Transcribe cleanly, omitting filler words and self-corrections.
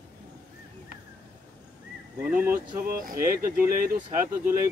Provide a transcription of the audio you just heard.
ବନ ମହୋତ୍ସବ 1 ଜୁଲାଇରୁ 7 ଜୁଲାଇ।